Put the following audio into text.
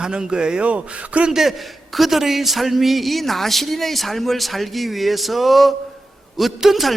하는 거예요. 그런데 그들의 삶이 이 나실인의 삶을 살기 위해서 어떤 삶